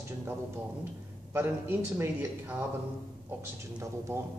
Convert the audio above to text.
Double bond, but an intermediate carbon oxygen double bond.